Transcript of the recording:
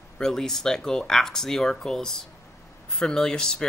Release, let go, ask the oracles, familiar spirit.